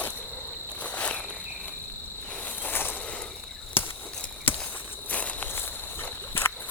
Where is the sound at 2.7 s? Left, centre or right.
Left.